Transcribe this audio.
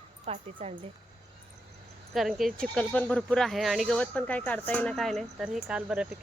पाटीच आणले, कारण की चिखल पण भरपूर आहे आणि गवत पण काय काढता येईना, काय नाही. तर हे काल बऱ्यापैकी.